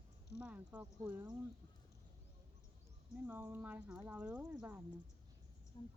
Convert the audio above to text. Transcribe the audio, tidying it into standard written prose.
บ้านก็คุยแล้ว ไม่มองมาหาเราเลยบ้านนะ